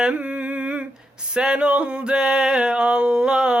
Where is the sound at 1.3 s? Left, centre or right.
Centre.